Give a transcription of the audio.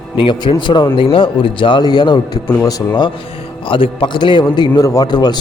நீங்கள் ஃப்ரெண்ட்ஸோடு வந்தீங்கன்னா ஒரு ஜாலியான ஒரு ட்ரிப்புன்னு கூட சொல்லலாம். அதுக்கு பக்கத்துலேயே வந்து இன்னொரு வாட்டர் ஃபால்ஸ்.